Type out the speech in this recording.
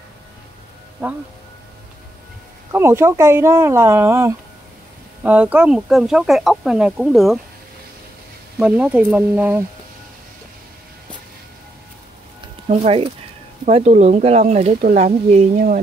Đó. Có một số cây đó là có một số cây ốc này nè cũng được. Mình thì mình không phải tôi lượm cái lon này để tôi làm gì, nhưng mà.